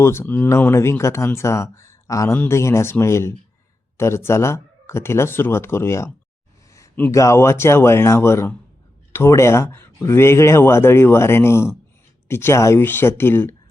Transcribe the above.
रोज नवनवीन कथांचा आनंद घेण्यास मिळेल. तर चला, कथेला सुरुवात करूया. गावाच्या वळणावर थोड्या वेगळ्या वादळी वाऱ्याने तिच्या आयुष्यातील.